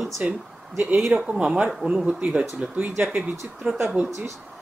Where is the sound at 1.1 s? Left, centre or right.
Right.